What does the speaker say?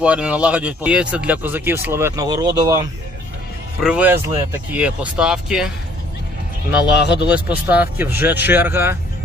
Налагодять для козаків славетного Родова. Привезли такі поставки, налагодились поставки, вже черга.